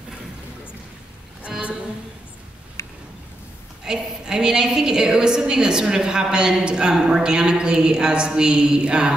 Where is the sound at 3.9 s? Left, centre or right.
Centre.